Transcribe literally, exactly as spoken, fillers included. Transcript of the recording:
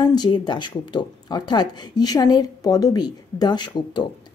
J Dasgupta, অর্থাৎ ঈশানের পদবী দাশগুপ্ত।